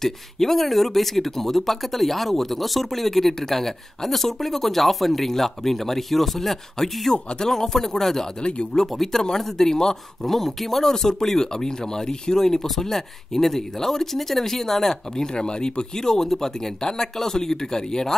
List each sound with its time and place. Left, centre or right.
0.0 s speech: centre
8.4 s speech: left
8.8 s speech: centre
10.9 s speech: centre
15.4 s speech: left